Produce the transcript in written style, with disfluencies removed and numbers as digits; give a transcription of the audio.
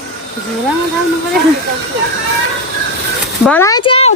झोलामा थाल्नु पर्यो। भलाइ चाहिँ।